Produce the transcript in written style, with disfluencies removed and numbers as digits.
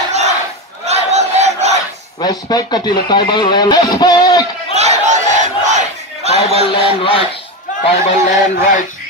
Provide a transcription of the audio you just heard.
Respect kati le tribal land. Respect! Tribal land rights. Tribal land rights.